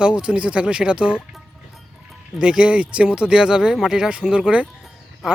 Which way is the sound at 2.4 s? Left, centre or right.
Centre.